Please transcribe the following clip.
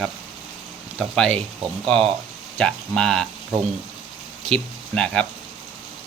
ครับ ต่อไปผมก็จะมาลง คลิปนะครับ